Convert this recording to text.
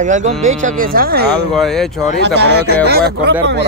Algún bicho quizás. Algo he hecho ahorita, pero es que voy a esconder por